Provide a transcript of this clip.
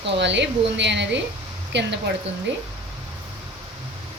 కోవాలి, బూందీ అనేది కింద పడుతుంది.